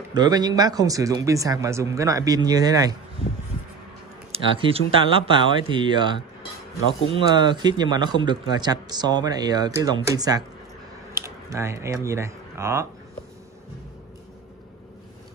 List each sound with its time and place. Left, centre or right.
0.1 s speech: centre
4.3 s speech: right